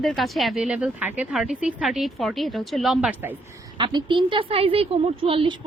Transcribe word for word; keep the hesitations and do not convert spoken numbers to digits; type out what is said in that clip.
কাছে অ্যাভেলেবেল থাকে thirty six thirty eight forty এটা হচ্ছে লম্বার সাইজ। আপনি তিনটা সাইজেই কোমর চুয়াল্লিশ।